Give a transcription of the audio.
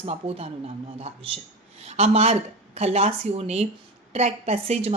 પોતાનું નામ નોંધાવ્યું છે. આ માર્ગ ખલાસીઓને ટ્રેક પેસેજમાં.